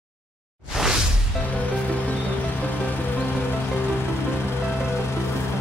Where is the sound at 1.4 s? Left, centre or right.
Left.